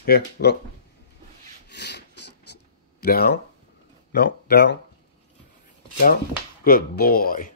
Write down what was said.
Here, look. Down. No, down. Down. Good boy.